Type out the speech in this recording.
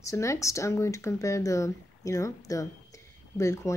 So next I'm going to compare the, you know, the build quality.